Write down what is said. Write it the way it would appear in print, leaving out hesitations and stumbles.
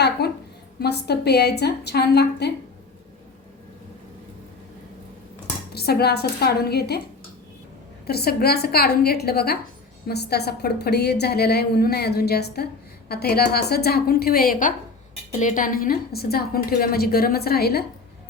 टाकून मस्त प्यायचं, छान लागतंय. तर सगळं असंच काढून घेते. तर सगळं असं काढून घेतलं बघा, मस्त असा फडफडीत झालेला आहे, ऊन नाही अजून जास्त. आता ह्याला असं झाकून ठेवूया एका प्लेटाने ना, असं झाकून ठेवूया म्हणजे गरमच राहील.